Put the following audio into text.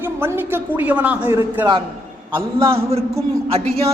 மன்னிக்க கூடியவனாக இருக்கிறான். அல்லாஹ்விற்கும் அடியார்.